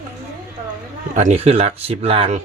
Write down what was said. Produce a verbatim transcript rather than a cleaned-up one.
อันนี้คือหลักสิบลาง